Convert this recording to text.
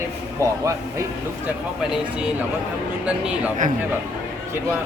บอกว่าเฮ้ยลุคจะเข้าไปในซีนเราก็ทำนู่นนั่นนี่เราก็แค่แบบคิดว่า